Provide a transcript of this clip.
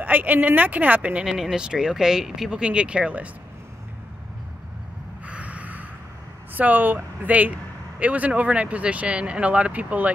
And that can happen in an industry, okay? People can get careless. So it was an overnight position, and a lot of people